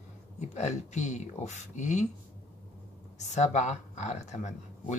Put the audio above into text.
يبقى ال P of E 7 على 8.